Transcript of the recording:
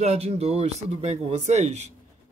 Jardim 2, tudo bem com vocês?